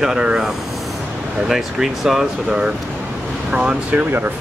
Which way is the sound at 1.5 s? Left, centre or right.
Centre.